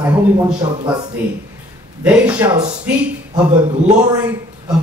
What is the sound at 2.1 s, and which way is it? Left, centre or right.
Speech, centre.